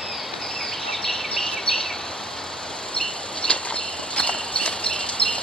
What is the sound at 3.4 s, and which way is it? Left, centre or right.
Clip-clop, left.